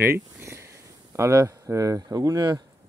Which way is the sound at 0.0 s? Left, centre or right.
Right.